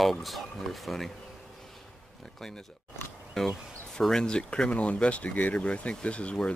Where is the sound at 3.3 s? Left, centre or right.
Centre.